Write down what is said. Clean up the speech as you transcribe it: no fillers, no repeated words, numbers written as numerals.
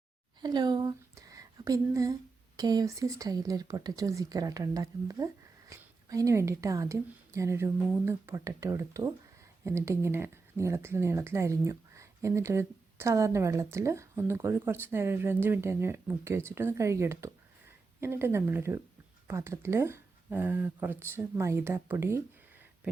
Hello, അപ്പോൾ ഇന്ന് KFC സ്റ്റൈലിലൊരു potato സിക്കറാട്ടോ ഉണ്ടാക്കുന്നത്. അതിന് വേണ്ടിയിട്ട് ആദ്യം ഞാനൊരു 3 പൊട്ടറ്റോ എടുത്തു. എന്നിട്ടിങ്ങനെ നീളത്തിൽ നീളത്തിൽ അരിഞ്ഞു. എന്നിട്ടൊരു സാധാരണ വെള്ളത്തിൽ ഒന്ന് ഒരു കുറച്ച് നേരം ഒരു 5 മിനിറ്റ് തന്നെ മുക്കി വെച്ചിട്ടൊന്ന് കഴുകിയെടുത്തു. എന്നിട്ട് നമ്മളൊരു പാത്രത്തിൽ കുറച്ച് മൈദാപ്പൊടി,